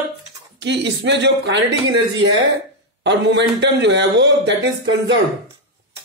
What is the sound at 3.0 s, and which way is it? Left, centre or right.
Speech, right.